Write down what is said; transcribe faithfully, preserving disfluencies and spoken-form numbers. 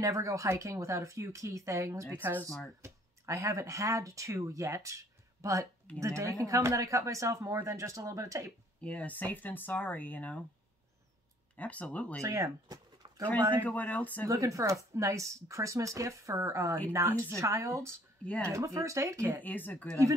Never go hiking without a few key things because That's smart. I haven't had to yet, but the You never know. day can come that I cut myself more than just a little bit of tape. Yeah, safe than sorry, you know. Absolutely. So yeah, go buy. Trying to think of what else. Looking for a nice Christmas gift for a not It is a- child. Give them a Yeah, it- first aid kit. It is a good Even